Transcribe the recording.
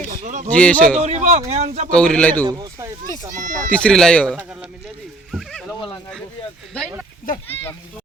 जयेश. कौरीला आहे तू? तिसरीला आहे.